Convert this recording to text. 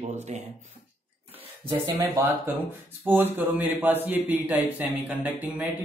बोलते हैं। जैसे मैं बात करूं, सपोज करो मेरे पास ये P type semiconducting material.